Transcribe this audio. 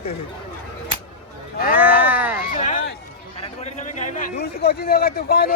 దూసుకొచ్చింది ఒక తుఫాను.